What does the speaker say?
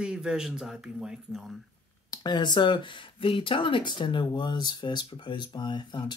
The versions I've been working on. So the Talon Extender was first proposed by Thant.